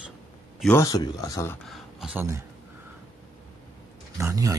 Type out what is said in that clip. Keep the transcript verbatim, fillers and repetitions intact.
夜遊びが朝が、朝ね。何や。